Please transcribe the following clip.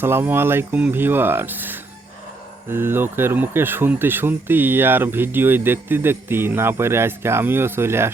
আসসালামু আলাইকুম ভিউয়ার্স, লোকের মুখে শুনতে শুনতে আর ভিডিও দেখতে দেখতে না পেরে আজকে আমিও চলে।